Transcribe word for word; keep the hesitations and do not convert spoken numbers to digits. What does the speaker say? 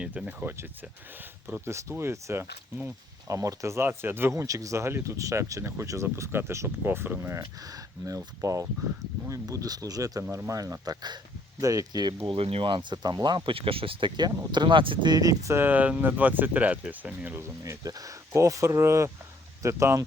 Не хочеться. Протестується, ну, амортизація. Двигунчик взагалі тут шепче, не хочу запускати, щоб кофр не, не впав. Ну і буде служити нормально так. Деякі були нюанси, там лампочка, щось таке. Ну, тринадцятий рік — це не двадцять третій, самі розумієте. Кофр е, Титан.